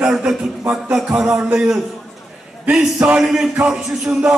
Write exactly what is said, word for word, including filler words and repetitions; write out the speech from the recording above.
Yerde tutmakta kararlıyız. Biz zalimin karşısında.